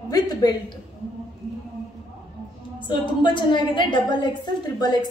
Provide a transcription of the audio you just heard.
With belt. So ತುಂಬ ಚೆನ್ನಾಗಿದೆ. XXL, XXX.